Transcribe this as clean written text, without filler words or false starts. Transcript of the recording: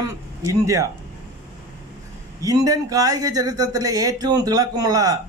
Indian കായിക ചരിത്രത്തിലെ ഏറ്റവും തിളക്കമുള്ള